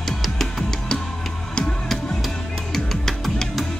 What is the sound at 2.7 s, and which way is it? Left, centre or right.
Music, centre.